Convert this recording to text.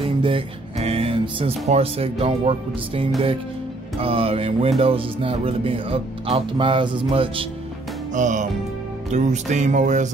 Steam Deck, and since Parsec don't work with the Steam Deck, and Windows is not really being optimized as much through SteamOS.